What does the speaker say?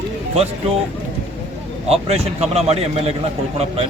First operation ಕಮಲ ಮಾಡಿ MLAಗಳನ್ನ ಕೊಳ್ಕೊಳೋ ಪ್ರಯತ್ನ.